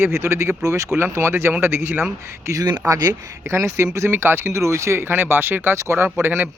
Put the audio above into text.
ভেতরের দিকে প্রবেশ করলাম, তোমাদের যেমনটা দেখেছিলাম কিছুদিন আগে, এখানে সেম টু সেমই কাজ কিন্তু রয়েছে। এখানে বাঁশের কাজ করার পর এখানে।